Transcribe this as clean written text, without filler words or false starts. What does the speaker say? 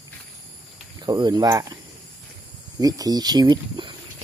เขาเอิ่นว่า วิถีชีวิต